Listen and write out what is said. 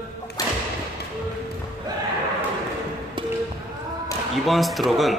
이번 스트로크는